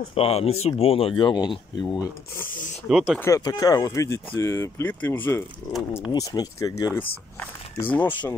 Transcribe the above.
А, Мицубон, ага, вон его. И вот такая вот, видите, плиты уже в усмерть, как говорится, изношены.